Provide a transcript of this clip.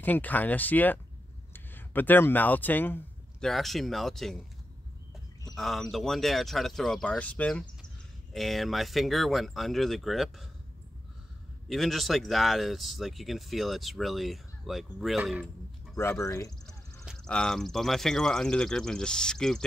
You can kind of see it, but they're melting. They're actually melting. The one day I tried to throw a Barspin and my finger went under the grip. Even just like that, it's like you can feel it's really, like really rubbery. But my finger went under the grip and just scooped